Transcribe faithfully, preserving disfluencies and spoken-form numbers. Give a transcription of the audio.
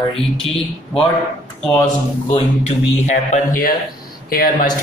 E T. What was going to be happen here? Here must.